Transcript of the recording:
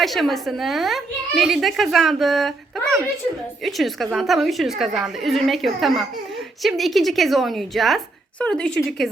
Aşamasını Melinda kazandı. Tamam mı? Hayır, üçümüz. Üçünüz kazandı. Tamam, üçünüz kazandı. Üzülmek yok, tamam. Şimdi ikinci kez oynayacağız. Sonra da üçüncü kez.